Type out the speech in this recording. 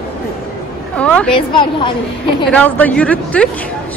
Oh, Bez var yani. Biraz da yürüttük.